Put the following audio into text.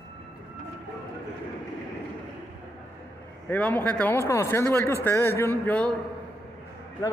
Hey, vamos, gente, vamos conociendo igual que ustedes. Yo la